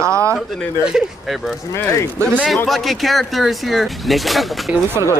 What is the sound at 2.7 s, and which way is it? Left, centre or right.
Speech, centre.